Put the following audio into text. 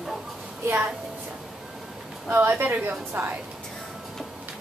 Yeah, I think so. Well, I better go inside.